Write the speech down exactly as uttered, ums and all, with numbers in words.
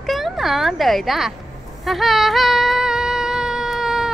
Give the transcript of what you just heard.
Come on, doida.